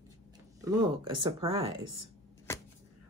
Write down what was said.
Look, a surprise.